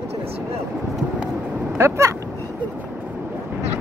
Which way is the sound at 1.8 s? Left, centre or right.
Right.